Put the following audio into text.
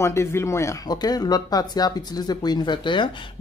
De vil mwen an, ok. Lòt pati a ap itilize pou inverter an.